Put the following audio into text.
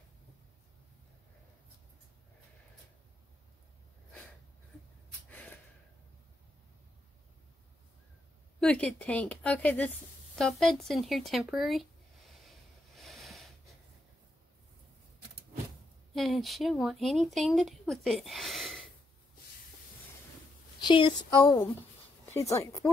Look at Tank. Okay, this top bed's in here temporary. And she don't want anything to do with it. She is old. She's like